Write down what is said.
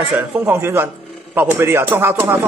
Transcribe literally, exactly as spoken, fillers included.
神疯狂旋转，爆破贝利亚撞他撞他撞。